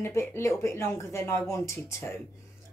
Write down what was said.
A little bit longer than I wanted to.